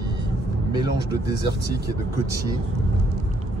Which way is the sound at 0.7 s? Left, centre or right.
Centre.